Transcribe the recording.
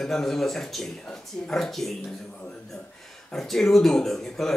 Тогда называлась артель. Артель. Артель называлась, да. Артель Удодов Николай.